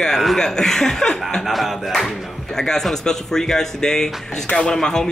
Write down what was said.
We got. Nah, not all that, you know. I got something special for you guys today. I just got one of my homies.